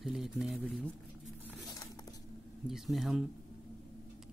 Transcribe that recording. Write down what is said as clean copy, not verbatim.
के लिए एक नया वीडियो जिसमें हम।